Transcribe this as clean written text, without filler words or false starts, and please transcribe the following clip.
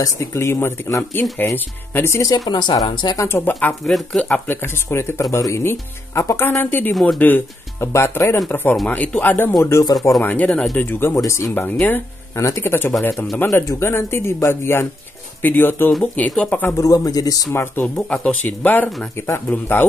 5.6 Enhanced. Nah, di sini saya penasaran, saya akan coba upgrade ke aplikasi security terbaru ini. Apakah nanti di mode baterai dan performa itu ada mode performanya dan ada juga mode seimbangnya? Nah, nanti kita coba lihat teman-teman, dan juga nanti di bagian video toolbooknya itu apakah berubah menjadi smart toolbook atau sidebar? Nah, kita belum tahu.